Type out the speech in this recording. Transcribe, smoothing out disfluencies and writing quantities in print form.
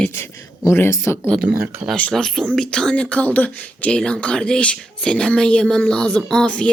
Evet, oraya sakladım arkadaşlar. Son bir tane kaldı. Ceylan kardeş, seni hemen yemem lazım. Afiyet.